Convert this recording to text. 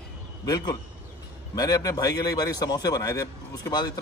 बिल्कुल, मैंने अपने भाई के लिए एक बार समोसे बनाए थे, उसके बाद इतना।